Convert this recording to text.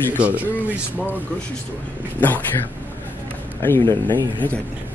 You call it? Extremely small grocery store. No cap. I didn't even know the name. They got.